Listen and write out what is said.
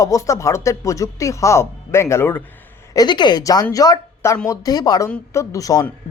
অবস্থা ভারতের প্রযুক্তি হাব বেঙ্গালুরুর। এদিকে যানজট, তার মধ্যেই বাড়ন্ত দূষণ।